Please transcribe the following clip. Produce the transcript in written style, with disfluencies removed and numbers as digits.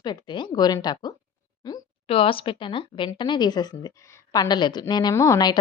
పెడితే గోరింటాకు 2 అవర్స్ పెట్టానా వెంటనే తీసేసింది. పండలేదు. నేనేమో నైట్.